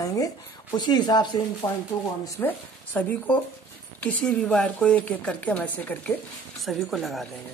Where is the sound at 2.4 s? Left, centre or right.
Left.